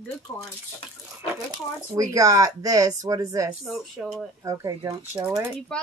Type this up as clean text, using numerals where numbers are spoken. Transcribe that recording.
Good cards. Good cards. We got this. What is this? Don't show it. Okay, don't show it.